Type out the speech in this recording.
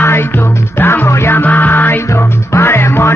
Maitũ ndamũria maitho maremwo.